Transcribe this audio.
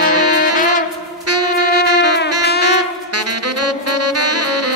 (no speech)